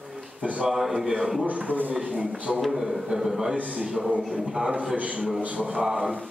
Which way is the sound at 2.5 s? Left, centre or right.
Centre.